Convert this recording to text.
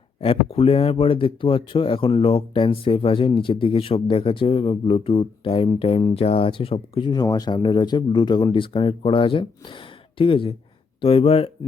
App খুলে নেওয়ার পরে দেখতে পাচ্ছ এখন locked and safe আছে, নিচের দিকে সব দেখাচ্ছে, Bluetooth time time যা আছে সব কিছু আমার সামনে রয়েছে। ব্লুটুথ এখন ডিসকানেক্ট করা আছে, ঠিক আছে। তো এবার